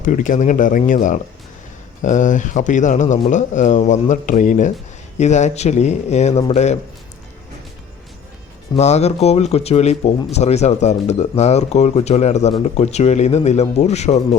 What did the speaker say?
പിടിക്കാൻ നിങ്ങോട്ട് ഇറങ്ങിയതാണ്. അപ്പോൾ ഇതാണ് നമ്മൾ വന്ന ട്രെയിന്. ഇത് ആക്ച്വലി നമ്മുടെ നാഗർകോവിൽ കൊച്ചുവേളി പോകും സർവീസ് നടത്താറുണ്ട്. ഇത് നാഗർകോവിൽ കൊച്ചുവേളി നടത്താറുണ്ട്. കൊച്ചുവേളിയിൽ നിന്ന് നിലമ്പൂർ, ഷൊർണൂർ.